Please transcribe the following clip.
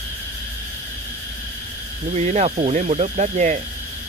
Lưu ý là phủ lên một lớp đất nhẹ.